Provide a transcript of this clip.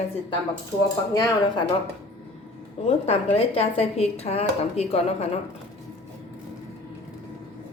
สิตำบักทั่วฝักยาวเนาะค่ะเนาะ โอ้ตำก็เลยจ้าใส่พริกค่ะตำพริกก่อนเนาะค่ะเนาะ